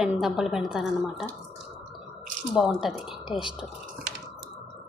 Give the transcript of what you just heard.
రెండు దెబ్బలు పెడతానన్నమాట. బాగుంటుంది టేస్ట్.